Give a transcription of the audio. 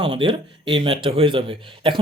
আমাদের এই ম্যাথটা হয়ে যাবে। এখন।